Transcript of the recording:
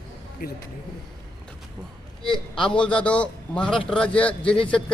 अमोल जाधव, महाराष्ट्र राज्य जनहित शेतकरी.